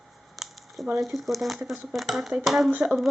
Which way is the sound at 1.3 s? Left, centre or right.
Centre.